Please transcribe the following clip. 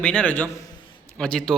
બન્યા રહેજો. હજી તો.